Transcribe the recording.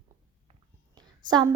Sambar.